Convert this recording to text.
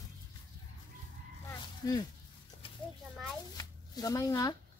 Ma. Uy, gamay. Gamay nga.